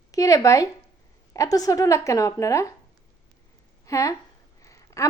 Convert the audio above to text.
কি রে ভাই, এত ছোট লাগ কেন আপনারা? হ্যাঁ।